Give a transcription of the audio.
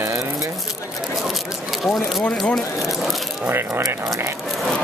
And Hornet, Hornet, Hornet. Hornet, Hornet, Hornet.